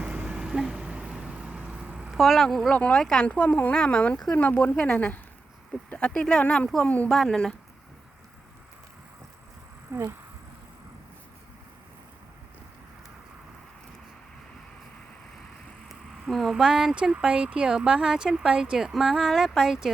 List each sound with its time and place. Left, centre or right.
0.0 s vehicle: centre
2.1 s speech: centre
2.7 s speech: centre
7.1 s speech: centre
9.9 s a sound: right
15.9 s speech: centre